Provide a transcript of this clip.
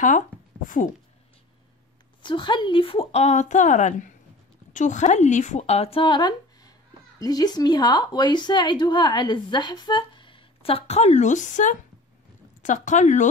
تخلف آثارا لجسمها ويساعدها على الزحف. تقلص.